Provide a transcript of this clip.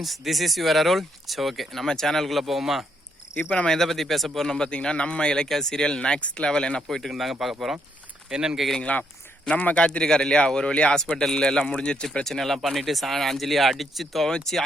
This is your Arul. So okay, நம்ம சேனலுக்குள்ளே போவோமா? இப்போ நம்ம எதை பற்றி பேச போகிறோம்னு பார்த்தீங்கன்னா, நம்ம இலக்கியா serial next level என்ன போயிட்டு இருந்தாங்க பார்க்க போகிறோம். என்னன்னு கேட்குறீங்களா? நம்ம காத்திருக்காரு இல்லையா, ஒரு வழியாக ஹாஸ்பிட்டலில் எல்லாம் முடிஞ்சிருச்சு, பிரச்சனை எல்லாம் பண்ணிட்டு அஞ்சலியை அடித்து துவைச்சி.